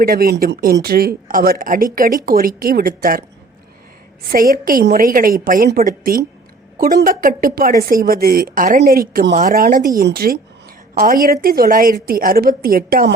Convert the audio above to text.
விட வேண்டும் என்று அவர் அடிக்கடி கோரிக்கை விடுத்தார். செயற்கை முறைகளை பயன்படுத்தி குடும்ப கட்டுப்பாடு செய்வது அறநெறிக்கு மாறானது என்று 1968ஆம்.